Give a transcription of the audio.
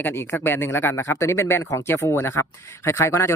กันอีกสักแบรนด์หนึ่งแล้วกันนะครับ ตัวนี้เป็นแบรนด์ของเจียฟูนะครับ ใครๆก็น่าจะ